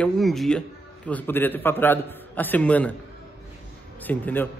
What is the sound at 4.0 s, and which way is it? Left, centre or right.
Speech, centre.